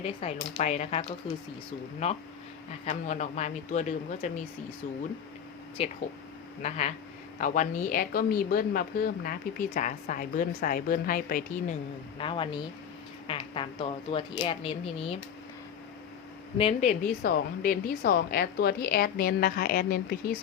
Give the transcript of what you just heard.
ได้ใส่ลงไปนะคะ ก็คือ 40 เนาะ คำนวณออกมามีตัวเดิมก็จะมี 40 76 นะคะแต่วันนี้แอดก็มีเบิ้ลมาเพิ่มนะ พี่ๆจ๋าสายเบิ้ลสายเบิ้ลให้ไปที่1นะวันนี้ ตามต่อตัวที่แอดเน้นทีนี้ เน้นเด่นที่ 2 เด่นที่2แอดตัวที่แอดเน้นนะคะแอดเน้นไปที่